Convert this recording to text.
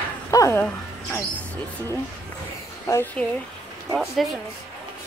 Oh, I see. Right here. Well, this is.